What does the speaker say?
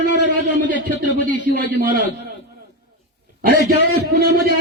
राजा म्हणजे छत्रपती शिवाजी महाराज. अरे, ज्यावेळेस पुण्यामध्ये.